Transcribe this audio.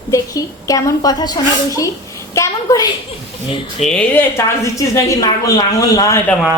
দেখি কেমন কথা শোনো রুহি, কেমন করে। এই রে চার্জ দিচ্ছিস নাকি? নাঙল নাঙল না এটা মা।